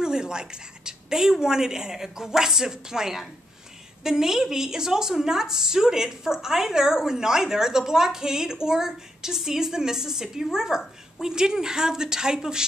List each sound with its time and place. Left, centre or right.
0.0 s a woman's voice: centre